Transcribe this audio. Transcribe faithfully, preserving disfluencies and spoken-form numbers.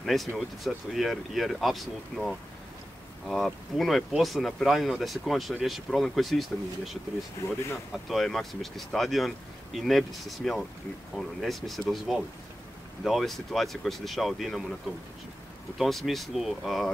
Ne smije utjecati jer, jer apsolutno a, puno je posla napravljeno da se konačno riješi problem koji se isto nije riješio trideset godina, a to je Maksimirski stadion i ne bi se smjelo, ono, ne smije se dozvoliti da ove situacije koje se dešavaju u Dinamu na to utječu. U tom smislu, a,